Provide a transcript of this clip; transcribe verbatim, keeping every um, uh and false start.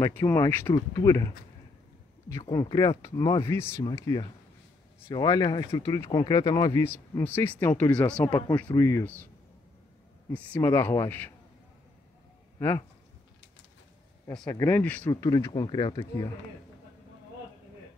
Aqui uma estrutura de concreto novíssima aqui, ó. Você olha, a estrutura de concreto é novíssima. Não sei se tem autorização para construir isso em cima da rocha, né? Essa grande estrutura de concreto aqui, ó.